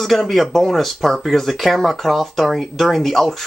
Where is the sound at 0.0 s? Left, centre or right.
Centre.